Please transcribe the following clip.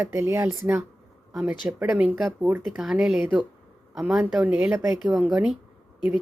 తెలియాల్సిన ఆమె చెప్పడం ఇంకా పూర్తి కానేలేదు. అమాంతం నేలపైకి వంగొని, ఇవి.